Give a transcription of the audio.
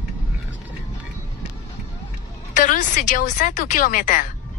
Terus sejauh 1 km.